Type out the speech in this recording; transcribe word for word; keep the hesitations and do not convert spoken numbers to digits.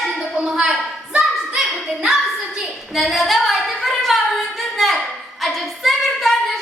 Допомагає завжди бути на висоті. Не надавайте перевагу інтернету, адже все віртуальне.